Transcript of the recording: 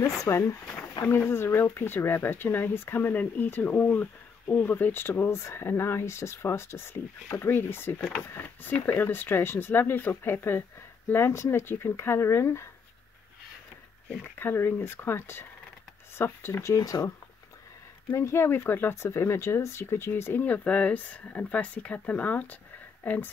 This one, I mean, this is a real Peter Rabbit. You know, he's come in and eaten all the vegetables, and now he's just fast asleep. But really super, super illustrations. Lovely little paper lantern that you can color in. I think coloring is quite soft and gentle. And then here we've got lots of images. You could use any of those and fussy cut them out and